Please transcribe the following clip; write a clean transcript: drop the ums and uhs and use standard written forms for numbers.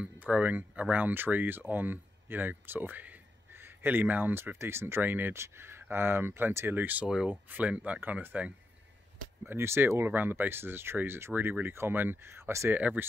Growing around trees on, you know, sort of hilly mounds with decent drainage, plenty of loose soil, flint, that kind of thing. And you see it all around the bases of trees. It's really, really common. I see it every